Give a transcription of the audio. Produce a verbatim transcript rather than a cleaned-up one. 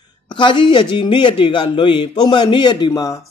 အခါကြီးရက်ကြီးနေ့ရက်တွေကလွဲရင်ပုံမှန်နေ့ရက်တွေမှာ